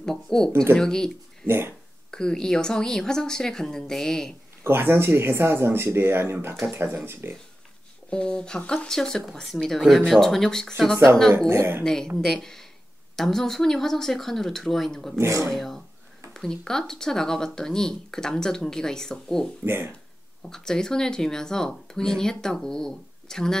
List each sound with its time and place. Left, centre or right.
0.0 s speech: centre
4.6 s speech: right
8.1 s speech: centre
11.3 s speech: right
11.8 s speech: centre
15.1 s speech: right
15.5 s speech: centre
19.6 s speech: right
20.4 s speech: centre